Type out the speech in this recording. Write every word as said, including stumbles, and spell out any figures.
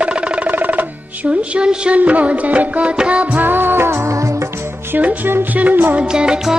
শুন শুন শুন মজার কথা ভাই, শুন শুন শুন মজার কথা।